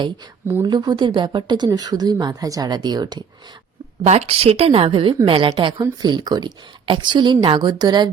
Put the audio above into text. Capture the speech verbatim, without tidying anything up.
মূল্যবোধের ব্যাপারটা যেন শুধুই মাথায় চাড়া দিয়ে ওঠে। বাট সেটা না ভেবে মেলাটা এখন ফিল করি। অ্যাকচুয়ালি নাগরদোলার।